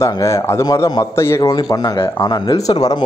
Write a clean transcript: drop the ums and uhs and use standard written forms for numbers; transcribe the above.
அது மாதிரி தான் மற்ற இயக்குநர்களையும் பண்ணாங்க. ஆனால் நெல்சன் வரும்போது